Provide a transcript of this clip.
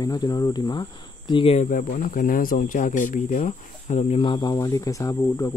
နော်ကျွန်တော်တို့ဒီမှာပြီးခဲ့ဘက်ပေါ့နော်ကနန်းစုံကြခဲ့ပြီးတော့အဲ့လိုမြန်မာပါဝါလေးကစားဖို့အတွက်။